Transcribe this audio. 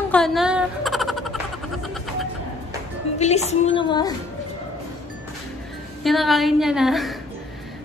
Ka na. Ang bilis mo naman. Kinakain niya na.